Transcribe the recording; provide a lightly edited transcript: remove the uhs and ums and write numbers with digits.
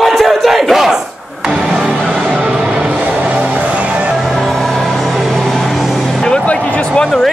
1, 2, 3, go! You look like you just won the race.